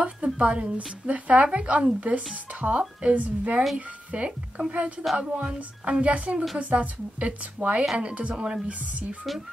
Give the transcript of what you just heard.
Of the buttons, the fabric on this top is very thick compared to the other ones. I'm guessing because it's white and it doesn't want to be see-through.